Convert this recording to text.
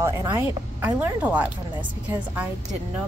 And I learned a lot from this because I didn't know.